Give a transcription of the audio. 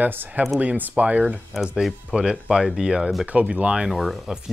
Heavily inspired, as they put it, by the Kobe line or a few